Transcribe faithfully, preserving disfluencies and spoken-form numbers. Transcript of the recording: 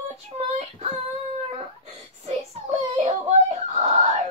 Ouch, my arm! Sis Leo, my arm!